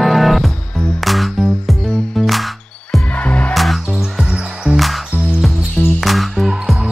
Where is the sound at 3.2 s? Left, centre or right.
Left.